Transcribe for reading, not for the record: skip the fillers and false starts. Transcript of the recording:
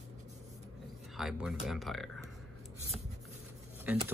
Highborn Vampire. And